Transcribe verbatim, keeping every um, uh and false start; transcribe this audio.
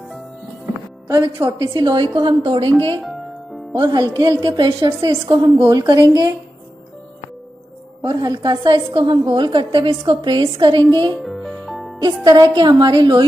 तो अब एक छोटी सी लोई को हम तोड़ेंगे और हल्के हल्के प्रेशर से इसको हम गोल करेंगे और हल्का सा इसको हम गोल करते हुए इसको प्रेस करेंगे। इस तरह के हमारी लोई।